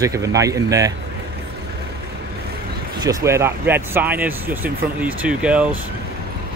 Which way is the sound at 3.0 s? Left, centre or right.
Centre.